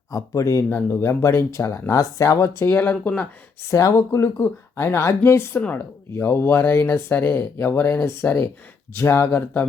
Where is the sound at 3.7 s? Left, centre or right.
Left.